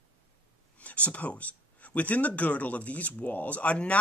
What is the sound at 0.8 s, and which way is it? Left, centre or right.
Speech, left.